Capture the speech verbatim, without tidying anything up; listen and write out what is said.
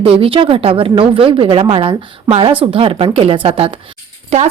देवीच्या घटावर नऊ वेगवेगळ्या माळा माळा सुद्धा अर्पण केल्या जातात. त्याच.